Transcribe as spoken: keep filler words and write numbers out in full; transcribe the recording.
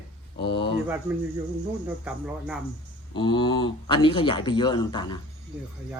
อ๋อ ที่วัดมันอยู่อยู่ตรงนู้นเราต่ำเลาะน อ๋อ อันนี้ขยายไปเยอะนะหลวงตานะ ำเดี๋ยวขยาย